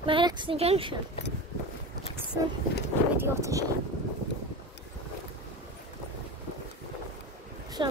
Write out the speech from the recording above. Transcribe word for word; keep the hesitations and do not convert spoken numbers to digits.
Mən rəqsini gəlmişəm. Rəqsin video atacağım.